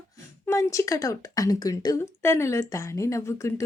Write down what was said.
మంచి కటౌట్ అనుకుంటూ తనలో తానే నవ్వుకుంటూ.